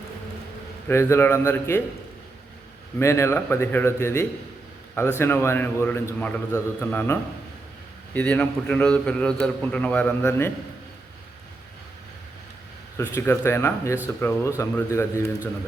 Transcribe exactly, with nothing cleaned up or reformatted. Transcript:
Praise అందరికీ. మే నెల పదిహేడో తేదీ అలసిన వానిని ఊరడించు మాటలు చదువుతున్నాను. ఈ దినం పుట్టినరోజు, పెళ్లి రోజు జరుపుకుంటున్న వారందరినీ సృష్టికర్త అయిన యేసు ప్రభువు సమృద్ధిగా దీవించును.